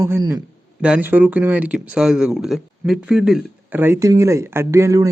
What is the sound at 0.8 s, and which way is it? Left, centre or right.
Speech, centre.